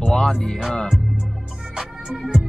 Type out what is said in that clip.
Blondie, huh?